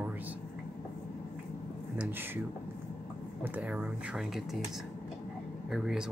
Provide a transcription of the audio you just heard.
And then shoot with the arrow and try and get these areas.